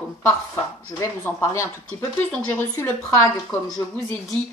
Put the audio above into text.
Comme parfum. Je vais vous en parler un tout petit peu plus. Donc j'ai reçu le Prague, comme je vous ai dit.